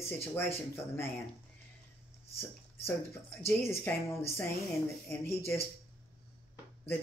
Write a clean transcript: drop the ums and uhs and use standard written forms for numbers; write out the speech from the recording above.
Situation for the man. So Jesus came on the scene, and he just, the